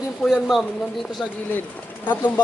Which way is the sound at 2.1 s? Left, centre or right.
Left.